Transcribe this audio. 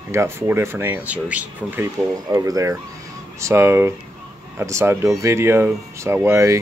and got 4 different answers from people over there. So I decided to do a video so that way